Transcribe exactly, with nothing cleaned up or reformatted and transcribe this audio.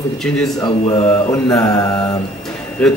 Changes أو آه، قلنا rate.